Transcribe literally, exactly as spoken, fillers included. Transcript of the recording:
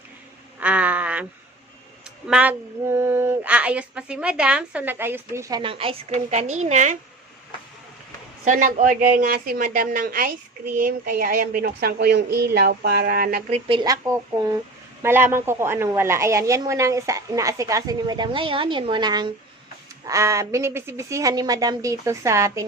Ah, mag-aayos pa si Madam. So, nag-ayos din siya ng ice cream kanina. So, nag-order nga si Madam ng ice cream. Kaya, ayan, binuksan ko yung ilaw para nag-refill ako kung malaman ko kung anong wala. Ayan, yan muna ang isa, inaasikaso ni Madam ngayon. Yan muna ang uh, binibisi-bisihan ni Madam dito sa